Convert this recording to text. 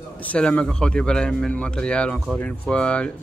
السلام عليكم خوتي، إبراهيم من مونتريال encore une fois.